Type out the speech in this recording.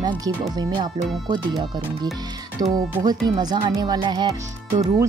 मैं give away में आप लोगों को दिया करूँगी। तो बहुत ही मज़ा आने वाला है। तो रूल।